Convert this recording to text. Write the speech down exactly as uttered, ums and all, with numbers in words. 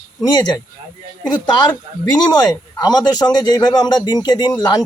নিয়ে যাই। কিন্তু তার বিনিময়ে আমাদের সঙ্গে যেইভাবে আমরা দিনকে দিন লাঞ্চ।